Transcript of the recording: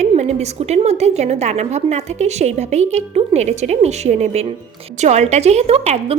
মানে বিস্কুটের মধ্যে যেন দানা ভাব না থাকে সেইভাবেই একটু নেড়েচেড়ে মিশিয়ে নেবেন। জলটা যেহেতু একদম